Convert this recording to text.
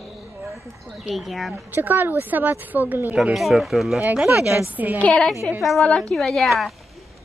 Igen. Csak alul szabad fogni. Először tőle. De nagyon szép. Kérlek szépen, valaki vegye át.